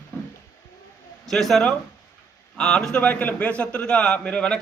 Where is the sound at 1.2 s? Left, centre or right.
Centre.